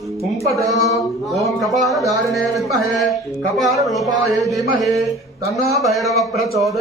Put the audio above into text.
హుంపట. ఓం కపాలధారిణే విద్మహే కపాల రూపాయ ధీమహి తన్నో భైరవ ప్రచోదయాత్.